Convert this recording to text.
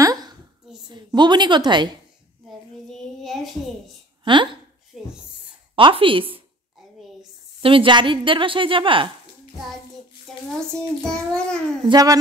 হ্যাঁ, বুবুনি কোথায়? হ্যাঁ, অফিস। তুমি জারিরদের বাসায় যাবা? যাবা।